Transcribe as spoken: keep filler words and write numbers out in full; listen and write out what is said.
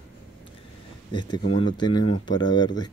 Este, como no tenemos para ver.